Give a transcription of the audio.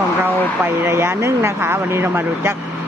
ของเราไประยะหนึ่งนะคะ วันนี้เรามารู้จัก